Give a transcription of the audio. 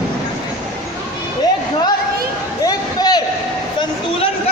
एक घर एक पेड़ संतुलन।